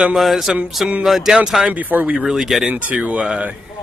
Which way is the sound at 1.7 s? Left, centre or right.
Right.